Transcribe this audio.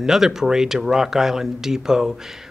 Another parade to Rock Island Depot.